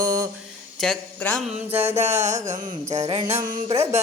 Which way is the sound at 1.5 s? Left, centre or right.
Right.